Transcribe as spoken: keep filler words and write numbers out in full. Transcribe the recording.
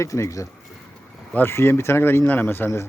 Ne güzel. Var şu yem bitene kadar in lan hemen sen de.